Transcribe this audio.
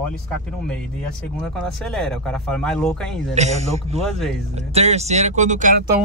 Olha o escape no meio. E a segunda quando acelera. O cara fala mais louco ainda, né? É louco duas vezes, né? Terceira quando o cara toma